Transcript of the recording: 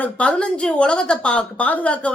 15 உலகத்தை பாதுகாக்க.